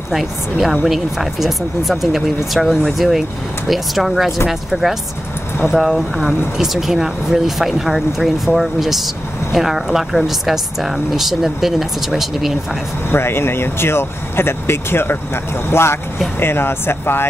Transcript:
Nights winning in five, because that's something that we've been struggling with doing. We got stronger as the match progressed, although Eastern came out really fighting hard in 3 and 4. We just, in our locker room, discussed we shouldn't have been in that situation to be in 5. Right, and Jill had that big kill, or not kill, block in set 5.